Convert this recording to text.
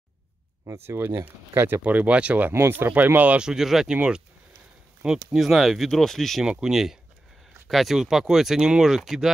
Вот сегодня Катя порыбачила. Монстра поймала, аж удержать не может. Ну, не знаю, ведро с лишним окуней. Катя успокоиться не может, кидает.